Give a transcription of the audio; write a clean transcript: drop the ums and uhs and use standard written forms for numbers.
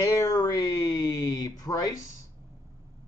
Carey Price.